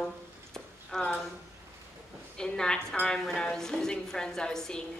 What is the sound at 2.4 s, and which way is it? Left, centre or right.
A woman's voice, centre.